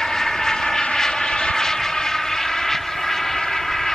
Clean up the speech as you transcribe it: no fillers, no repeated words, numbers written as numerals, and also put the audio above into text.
(no speech)